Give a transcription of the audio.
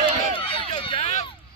Go, Gav!